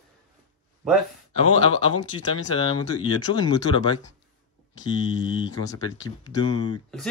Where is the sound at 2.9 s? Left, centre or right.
Left.